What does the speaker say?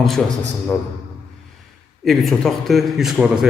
Danışıq əsasındadır. Ev 3 otaqdır, 100 kvadrata.